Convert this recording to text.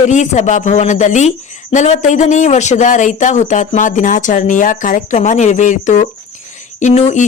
ಸಭಾಭವನದಲ್ಲಿ 45ನೇ ವರ್ಷದ ರೈತ ಹುತಾತ್ಮ ದಿನಾಚರಣೆಯ ಕಾರ್ಯಕ್ರಮ ನೆರವೇರಿತು. ಇನ್ನು ಈ